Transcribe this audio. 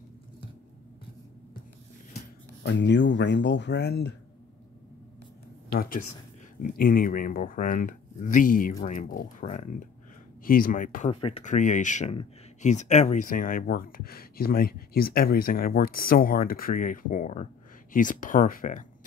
A new rainbow friend? Not just any rainbow friend, the rainbow friend. He's my perfect creation. He's everything I worked. He's everything I worked so hard to create for. He's perfect.